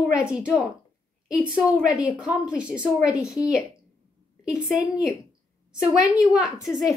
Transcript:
Already done. It's already accomplished. It's already here. It's in you. So when you act as if